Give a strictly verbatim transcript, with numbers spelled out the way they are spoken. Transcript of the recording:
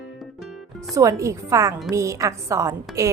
ส่วนอีกฝั่งมีอักษร